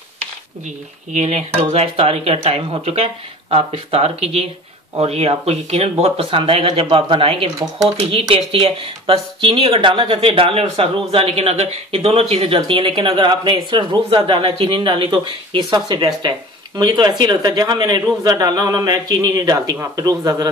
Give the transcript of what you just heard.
जी ये लें, रोज़ा इफ्तारी का टाइम हो चुका है, आप इफ्तार कीजिए और ये आपको यकीनन बहुत पसंद आएगा जब आप बनाएंगे, बहुत ही टेस्टी है। बस चीनी अगर डालना चाहते हैं डालने और साथ रूह अफ़ज़ा, लेकिन अगर ये दोनों चीज़ें डलती हैं, लेकिन अगर आपने सिर्फ रूह अफ़ज़ा डालना है, चीनी नहीं डालनी, तो ये सबसे बेस्ट है। मुझे तो ऐसे ही लगता है जहाँ मैंने रूह अफ़ज़ा डालना हो ना, मैं चीनी नहीं डालती वहाँ पर, रूह अफ़ज़ा ज़रा।